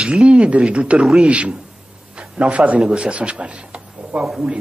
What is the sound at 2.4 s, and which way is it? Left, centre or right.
Speech, right.